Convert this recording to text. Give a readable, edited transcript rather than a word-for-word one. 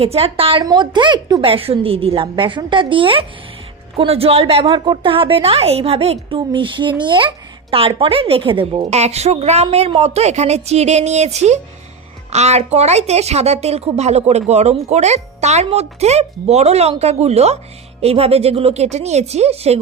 আর তার মধ্যে একটু বেসন দিয়ে দিলাম। বেসনটা দিয়ে কোনো জল ব্যবহার করতে হবে না, এইভাবে একটু মিশিয়ে নিয়ে তারপরে রেখে দেব। 100 গ্রামের মতো এখানে চিড়ে নিয়েছি। আর কড়াইতে সাদা তেল খুব ভালো করে গরম করে তার মধ্যে বড় লঙ্কাগুলো এইভাবে যেগুলো কেটে নিয়েছি।